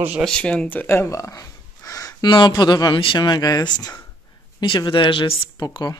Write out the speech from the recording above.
Boże święty, Ewa. No, podoba mi się, mega jest. Mi się wydaje, że jest spoko.